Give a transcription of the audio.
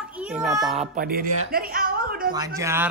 Ya nggak apa-apa dia. Dari awal udah wajar.